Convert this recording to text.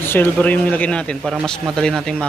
Silver yung nilagay natin para mas madali natin.